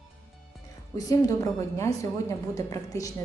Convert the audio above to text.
Усім доброго дня! Сьогодні буде практичне